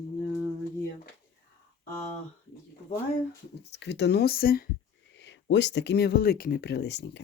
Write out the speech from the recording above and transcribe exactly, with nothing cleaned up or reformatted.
Є. А буває квітоноси ось такими великими прилисниками.